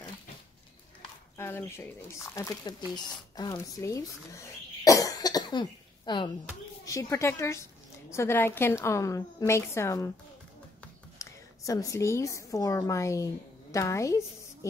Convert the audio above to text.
Let me show you these. I picked up these sleeves, sheet protectors, so that I can make some sleeves for my dies.